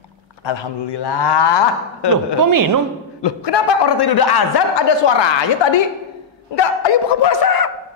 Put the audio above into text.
Alhamdulillah. Loh, kok minum? Loh, kenapa orang tadi udah azan, ada suaranya tadi? Enggak, ayo buka puasa.